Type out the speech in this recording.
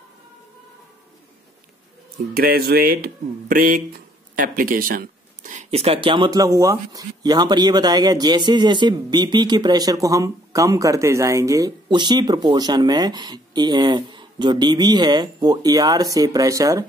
Graduate break application. इसका क्या मतलब हुआ, यहां पर यह बताया गया जैसे जैसे बीपी के प्रेशर को हम कम करते जाएंगे उसी प्रोपोर्शन में जो डीबी है वो एआर से प्रेशर।